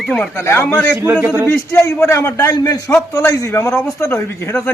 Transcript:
তোমার তাহলে আমার একুলে যদি বৃষ্টি আই পরে আমার ডাইল মেল সব তোলাই যাবে, আমার অবস্থাটা হইবে কি সেটা।